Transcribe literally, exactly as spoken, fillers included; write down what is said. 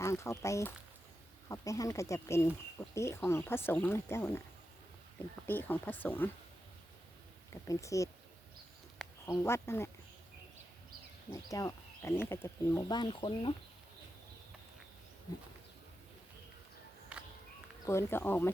างเข้าไป เข้าไปหั่นก็จะเป็นกุฏิของพระสงฆ์นะเจ้านะ เป็นกุฏิของพระสงฆ์ ก็เป็นเขต ของวัดนั่นแหละ นะเจ้าตอนนี้ก็จะเป็นหมู่บ้านคนเนาะ เฟินก็ออกมา